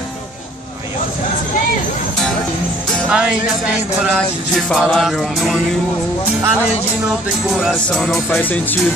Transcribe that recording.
Ainda tem coragem de falar meu nome. Além de não ter coração, não faz sentido.